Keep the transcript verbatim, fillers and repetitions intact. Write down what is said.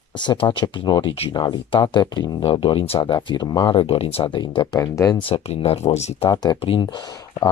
Se face prin originalitate, prin dorința de afirmare, dorința de independență, prin nervozitate, prin